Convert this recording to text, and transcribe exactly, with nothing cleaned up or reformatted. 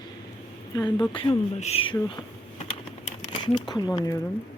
Yani bakıyorum da şu şunu kullanıyorum.